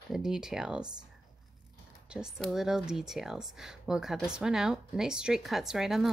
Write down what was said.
The details. Just the little details. We'll cut this one out. Nice straight cuts right on the